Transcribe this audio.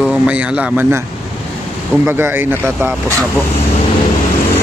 May halaman na. Kumbaga ay natatapos na po.